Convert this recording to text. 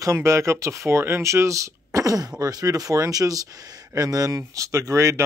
Come back up to 4 inches or 3 to 4 inches, and then the grade down.